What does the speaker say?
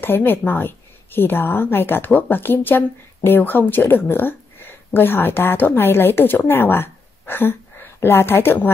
Thấy mệt mỏi, khi đó ngay cả thuốc và kim châm đều không chữa được nữa. Ngươi hỏi ta thuốc này lấy từ chỗ nào à? Là Thái Thượng Hoàng.